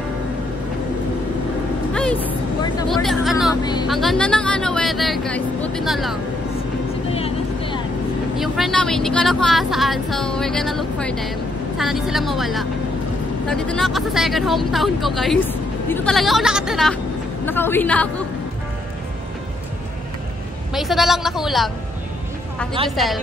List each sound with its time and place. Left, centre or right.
2.0 s vehicle: centre
3.9 s a woman's voice: centre
7.2 s vehicle: centre
8.4 s a woman's voice: centre
20.7 s a woman's voice: centre
22.8 s a woman's voice: centre